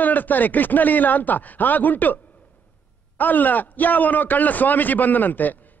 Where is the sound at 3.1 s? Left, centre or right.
Left.